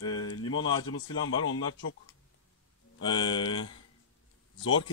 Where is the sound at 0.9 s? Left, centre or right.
Left.